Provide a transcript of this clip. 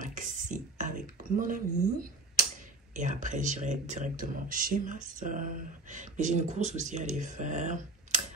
Maxi avec mon ami. Et après, j'irai directement chez ma soeur. Mais j'ai une course aussi à aller faire.